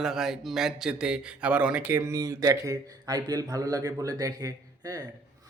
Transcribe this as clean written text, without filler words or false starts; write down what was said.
লাগায় ম্যাচ জেতে। আবার অনেকে এমনি দেখে, আইপিএল ভালো লাগে বলে দেখে, হ্যাঁ।